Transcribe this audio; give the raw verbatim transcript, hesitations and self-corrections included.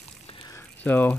So.